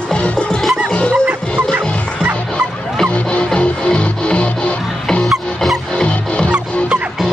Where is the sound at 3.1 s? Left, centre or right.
Left.